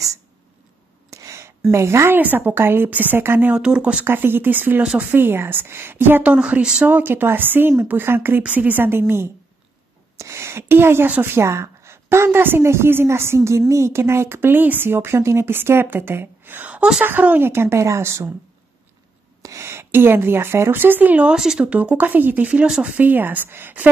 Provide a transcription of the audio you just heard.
Μεγάλες αποκαλύψεις έκανε ο Τούρκος καθηγητής φιλοσοφίας για τον χρυσό και το ασήμι που είχαν κρύψει οι Βυζαντινοί. Η Αγία Σοφιά πάντα συνεχίζει να συγκινεί και να εκπλήσει όποιον την επισκέπτεται, όσα χρόνια κι αν περάσουν. Οι ενδιαφέρουσες δηλώσεις του Τούρκου καθηγητή φιλοσοφίας.